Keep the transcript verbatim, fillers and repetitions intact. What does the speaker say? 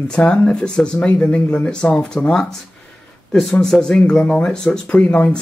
ten. If it says made in England, it's after that. This one says England on it, so it's pre nineteen.